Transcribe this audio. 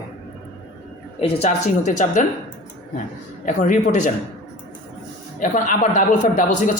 এই যে চার চিহ্নতে চাপ দেন। হ্যাঁ, এখন রিপোর্টে যান। এখন আবার 5566।